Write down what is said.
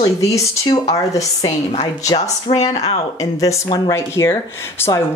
These two are the same. I just ran out in this one right here, so I